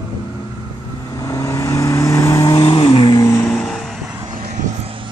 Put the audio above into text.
(no speech)